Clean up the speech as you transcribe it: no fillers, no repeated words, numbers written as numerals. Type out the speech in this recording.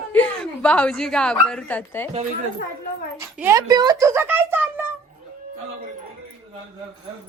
भाऊजी घाबरतात आहे. ये पिऊ, तुझं काय चाललं?